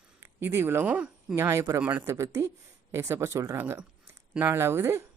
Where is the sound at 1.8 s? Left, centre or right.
Right.